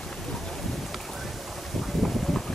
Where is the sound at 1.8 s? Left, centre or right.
Centre.